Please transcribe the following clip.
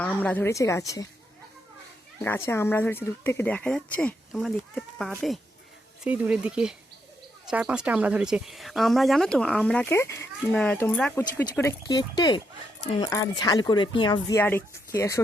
আমরা ধরেছে গাছে, গাছে আমরা ধরেছে, দূর থেকে দেখা যাচ্ছে, তোমরা দেখতে পাবে। সেই দূরের দিকে 4-5টা আমরা ধরেছে। আমরা জানো তো, আমড়াকে তোমরা কুচি কুচি করে কেটে আর ঝাল করবে পেঁয়াজ দিয়ে আর।